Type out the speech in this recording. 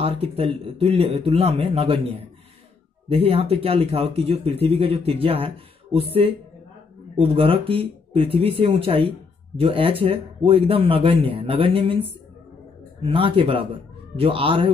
R की तुलना में नगण्य है। देखिए यहाँ पे क्या लिखा हो कि जो पृथ्वी का जो त्रिज्या है उससे उपग्रह की पृथ्वी से ऊंचाई जो h है वो एकदम नगण्य है। नगण्य मीन्स ना के बराबर, जो r है।